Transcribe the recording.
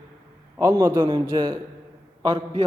Almadan önce bir